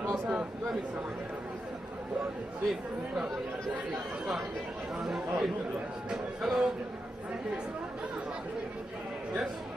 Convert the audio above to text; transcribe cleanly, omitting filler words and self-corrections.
Posto, dove messa la macchina? Sì, entrato. Qua. Hello? Yes?